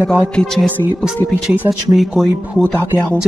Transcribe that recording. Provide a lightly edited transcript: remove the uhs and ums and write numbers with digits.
लगा कि जैसे उसके पीछे सच में कोई भूत आ गया हो।